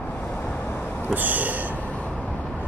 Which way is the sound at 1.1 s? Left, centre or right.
Right.